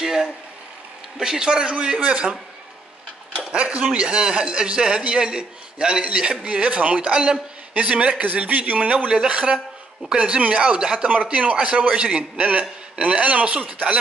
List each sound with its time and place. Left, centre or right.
0.0 s a sound: centre
1.1 s speech: centre
2.0 s a man's voice: right
3.3 s a man's voice: right